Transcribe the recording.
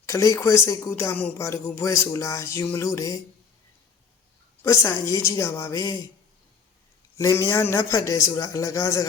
ကလေးခွဲစိတ်ကုသမှုပါရဂူဘွဲ့ဆိုလားယူမလို့တဲ့။ပိုက်ဆံအရေးကြီးတာပါပဲ။လင်မယားနတ်ဖက်တယ်ဆိုတာအလကားစ